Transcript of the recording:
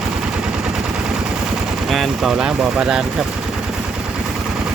งานเป่าล้างบ่อบาดาลครับ